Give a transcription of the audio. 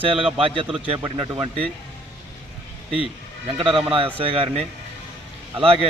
ఎస్ఐలుగా బాధ్యతలు చేపట్టినటువంటి T Venkataramana SI గారిని, అలాగే.